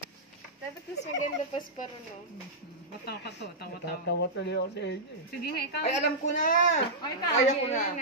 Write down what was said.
Dapat mas maganda posporo, no? Tawa ka to, tawa-tawa. Tatawa tuloy ako sa inyo eh. Sige nga, ikaw. Ay, alam ko na! O, ikaw. Kaya ko na.